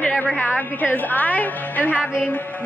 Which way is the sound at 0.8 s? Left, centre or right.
Left.